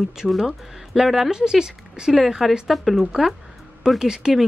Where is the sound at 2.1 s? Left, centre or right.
Centre.